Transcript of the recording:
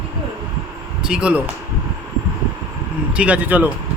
ঠিক হলো। ঠিক আছে, চলো।